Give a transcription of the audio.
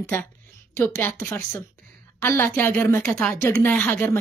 ኢትዮጵያ አትፈርስም። አላት የሀገር መከታ፣ ጀግና የሀገር።